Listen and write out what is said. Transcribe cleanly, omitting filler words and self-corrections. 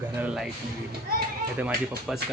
घराला लाईट नाही गेली, नाही तर माझे पप्पाच.